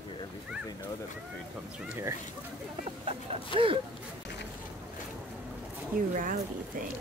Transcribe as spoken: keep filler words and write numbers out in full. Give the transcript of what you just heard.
Here because they know that the food comes from here. You rowdy thing.